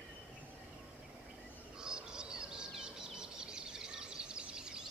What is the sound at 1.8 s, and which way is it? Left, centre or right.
Bird, centre.